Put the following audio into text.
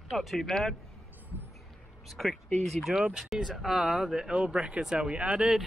Not too bad. Just quick, easy job. These are the L brackets that we added.